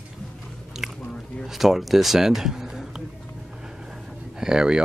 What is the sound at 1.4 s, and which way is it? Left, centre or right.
Speech, centre.